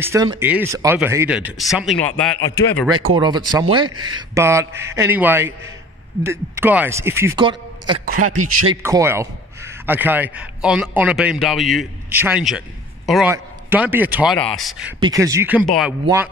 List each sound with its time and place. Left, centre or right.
0.0 s speech: centre
3.2 s a man's voice: centre
8.8 s a man's voice: centre